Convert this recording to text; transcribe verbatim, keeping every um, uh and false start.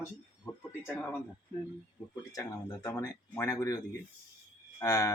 ভোটপট্টি চ্যাংড়াবান্ধা। হুম। ভোটপট্টি চ্যাংড়াবান্ধা, তার মানে ময়নাগুড়ির ওদিকে। আহ,